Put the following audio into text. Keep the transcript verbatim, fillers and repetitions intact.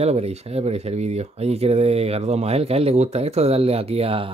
Ya lo veréis, ya veréis el vídeo. Allí quiere de Gardoma a él, que a él le gusta esto de darle aquí a...